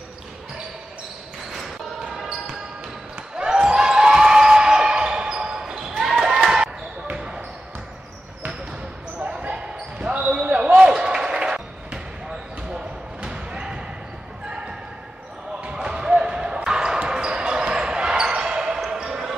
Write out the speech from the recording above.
Bravo, Giulia, wow!